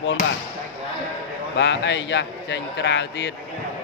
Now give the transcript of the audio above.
ប្អូនបាទបាទអីយ៉ាចេញក្រៅទៀត។